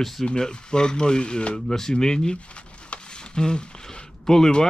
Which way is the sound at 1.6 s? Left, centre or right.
Centre.